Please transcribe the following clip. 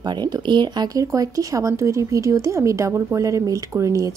পারেন। তো এর আগের কয়েকটি সাবান তৈরির ভিডিওতে আমি ডাবল বয়লারে মেল্ট করে নিয়েছি।